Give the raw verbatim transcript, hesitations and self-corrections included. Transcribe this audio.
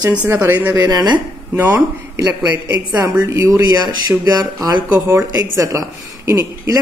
സബ്സ്റ്റൻസിനെ പറയുന്ന പേരാണ് non electrolyte. Example urea, sugar, alcohol etcetera. ഇനി.